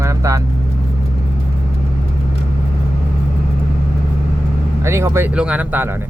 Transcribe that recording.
งานน้ำตาล อันนี้เขาไปโรงงานน้ำตาลเหรอเนี่ย?